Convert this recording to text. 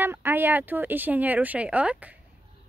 A ja tu i się nie ruszaj, ok?